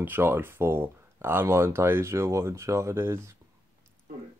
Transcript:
Uncharted 4. I'm not entirely sure what Uncharted is.